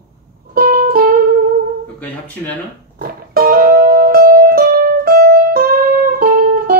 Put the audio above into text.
여기까지 합치면은.